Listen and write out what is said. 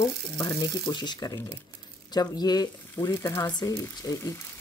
भरने की कोशिश करेंगे। जब ये पूरी तरह से।